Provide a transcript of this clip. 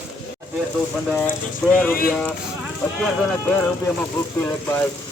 13, 14, 15, 13 રૂપિયા, 1113 રૂપિયામાં ફ્રૂટ લેખભાઈ.